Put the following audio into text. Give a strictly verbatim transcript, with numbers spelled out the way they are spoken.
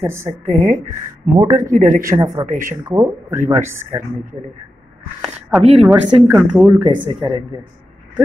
कर सकते हैं मोटर की direction of rotation को रिवर्स करने के लिए। अब ये रिवर्सिंग कंट्रोल कैसे करेंगे? तो।